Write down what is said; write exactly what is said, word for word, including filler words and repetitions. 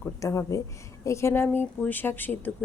করতে হবে। এখানে আমি পুঁই শাক সিদ্ধ।